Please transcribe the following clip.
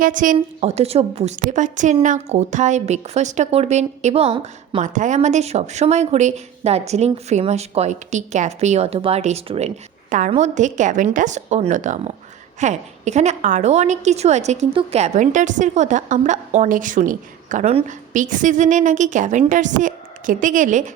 গেছেন অথচ বুঝতে পারছেন না কোথায় ব্রেকফাস্টটা করবেন এবং মাথায় আমাদের সবসময় ঘুরে দার্জিলিং ফেমাস কয়েকটি ক্যাফে অথবা রেস্টুরেন্ট, তার মধ্যে কেভেন্টার্স অন্যতম। হ্যাঁ, এখানে আরও অনেক কিছু আছে, কিন্তু ক্যাভেন্টার্সের কথা আমরা অনেক শুনি, কারণ পিক সিজনে নাকি ক্যাভেন্টার্সে খেতে গেলে।